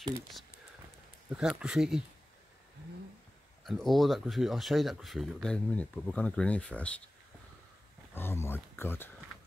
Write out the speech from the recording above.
Streets. Look at that graffiti. And all that graffiti. I'll show you that graffiti in a minute, but we're going to go in here first. Oh my God.